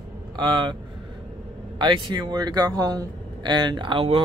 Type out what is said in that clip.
I see where to go home, and I will.